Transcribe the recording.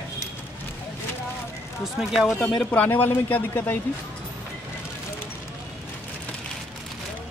उसमें क्या हुआ था? मेरे पुराने वाले में क्या दिक्कत आई थी?